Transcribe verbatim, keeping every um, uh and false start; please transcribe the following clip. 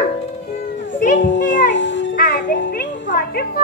Sit here. I will bring water.